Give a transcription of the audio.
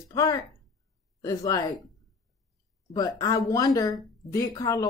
Part. It's like, but I wonder, did Karlo